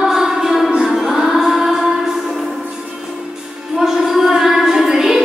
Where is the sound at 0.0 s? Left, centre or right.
Centre.